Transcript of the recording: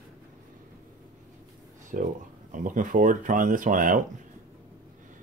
So I'm looking forward to trying this one out.